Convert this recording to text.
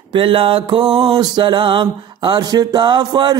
पे लाखों सलाम, अर्श ता।